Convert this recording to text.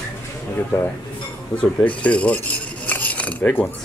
Look at that. Those are big too, look. The big ones.